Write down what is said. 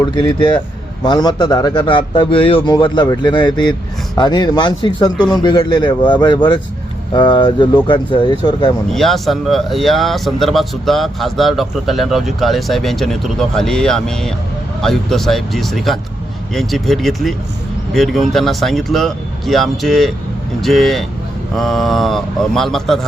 केली, त्या मालमत्ता धारकांना आत्ता बी मोबदला भेटले नाही ते आणि मानसिक संतुलन बिघडलेलं आहे बरेच जे लोकांचं, याच्यावर काय म्हणणं? या संदर्भात सुद्धा खासदार डॉक्टर कल्याणरावजी काळे साहेब यांच्या नेतृत्वाखाली आम्ही आयुक्त साहेब जी श्रीकांत यांची भेट घेतली. भेट घेऊन त्यांना सांगितलं की आमचे जे मालमत्ता.